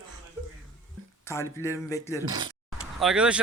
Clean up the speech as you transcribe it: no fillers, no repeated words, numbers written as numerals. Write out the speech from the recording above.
Taliplerimi beklerim. Arkadaşlar.